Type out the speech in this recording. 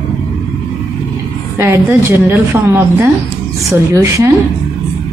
Write the general form of the solution.